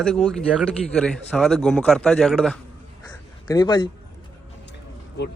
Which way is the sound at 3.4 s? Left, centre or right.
Centre.